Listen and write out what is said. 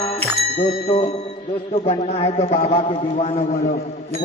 दोस्तों, दोस्तों बनना है तो बाबा के दीवानों बनो।